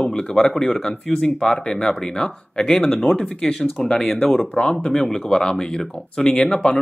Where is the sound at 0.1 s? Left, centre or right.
Centre.